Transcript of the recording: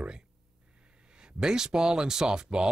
Baseball and softball.